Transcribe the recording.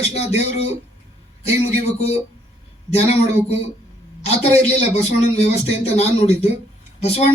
ತಕ್ಷಣ ದೇವರು ಕೈ ಮುಗಿಬೇಕು, ಧ್ಯಾನ ಮಾಡಬೇಕು, ಆ ಥರ ಇರಲಿಲ್ಲ ಬಸವಣ್ಣನ ವ್ಯವಸ್ಥೆ ಅಂತ ನಾನು ನೋಡಿದ್ದು. ಬಸವಣ್ಣ.